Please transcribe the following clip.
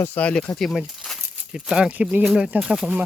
สายเหลือใครที่มา ติดตามคลิปนี้กันด้วยนะครับผม